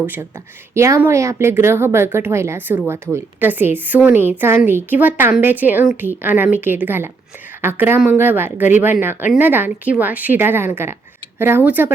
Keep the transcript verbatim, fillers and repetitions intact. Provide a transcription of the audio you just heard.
शकता. यामुळे आपले ग्रह बळकट व्हायला सुरुवात होईल. तसेच सोने, चांदी किंवा तांब्याचे अंगठी अनामिकेत घाला. अकरा मंगळवार गरिबांना अन्नदान किंवा शिधादान करा. राहूचा.